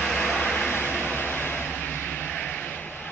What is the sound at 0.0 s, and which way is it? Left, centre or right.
Vehicle, centre.